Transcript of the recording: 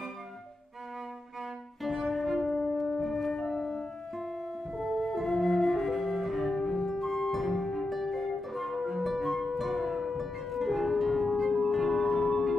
(no speech)